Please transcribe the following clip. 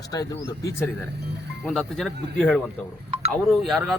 ಕಷ್ಟ ಇದ್ದರೂ ಒಂದು ಟೀಚರ್ ಇದ್ದಾರೆ, ಒಂದು 10 ಜನಕ್ಕೆ ಬುದ್ಧಿ ಹೇಳುವಂಥವ್ರು. ಅವರು ಯಾರಿಗಾದ್ರೂ.